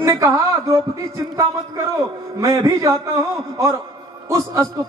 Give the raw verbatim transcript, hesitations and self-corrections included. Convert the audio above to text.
ने कहा, द्रौपदी चिंता मत करो, मैं भी जाता हूं और उस अश्व।